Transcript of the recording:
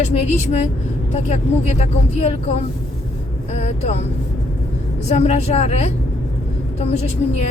Mieliśmy, tak jak mówię, taką wielką tą zamrażarę, to my żeśmy nie